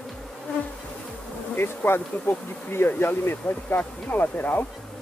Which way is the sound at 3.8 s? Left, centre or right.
Left.